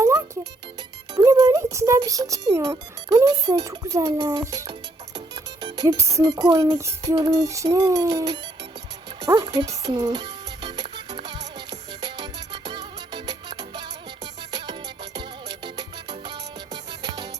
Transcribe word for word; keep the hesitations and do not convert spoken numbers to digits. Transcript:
Ki. Bu ne böyle, içinden bir şey çıkmıyor. Bu neyse, çok güzeller. Hepsini koymak istiyorum içine. Ah, hepsini.